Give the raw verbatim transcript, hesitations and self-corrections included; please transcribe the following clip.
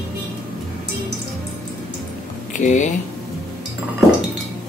Oke.